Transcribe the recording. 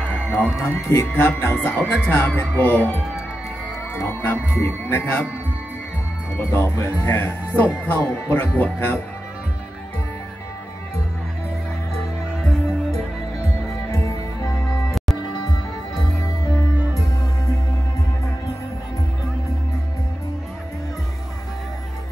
น้องน้ำขิงครับนางสาวณชาเพ็ญวงศ์ น้องน้ำขิงนะครับ อบต.เมืองแคนส่งเข้าประกวดครับ